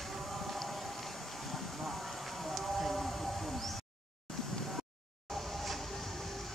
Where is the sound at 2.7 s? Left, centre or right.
Centre.